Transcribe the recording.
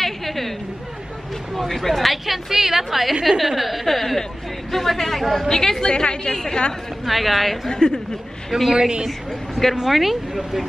I can't see, that's why. You guys look Say hi, Jessica. Hi, guys. Good morning. Good morning.